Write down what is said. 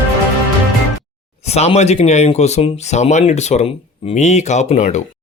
సామాజిక న్యాయం కోసం సామాన్యుడి స్వరం మీ కాపునాడు.